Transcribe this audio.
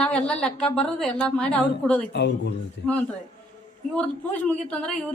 ನಾವೆಲ್ಲ ಲೆಕ್ಕ ಬರೋದು ಎಲ್ಲ ಮಾಡಿ ಅವ್ರಿಗೆ ಕೊಡೋದೈತಿ. ಅವ್ರು ಕೊಡೋದೈತಿ. ಹ್ಞೂ ರೀ. ಇವ್ರದ್ದು ಪೂಜೆ ಮುಗೀತಂದ್ರೆ ಇವ್ರು.